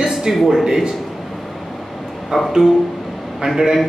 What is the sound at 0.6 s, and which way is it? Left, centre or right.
Speech, right.